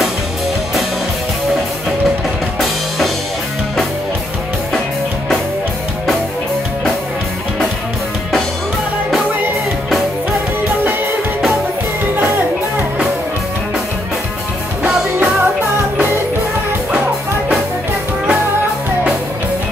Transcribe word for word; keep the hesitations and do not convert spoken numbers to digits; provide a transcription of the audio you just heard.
Run like the wind, ready to live in the machine and man. Loving out loud with fear and hope, I got the desperate.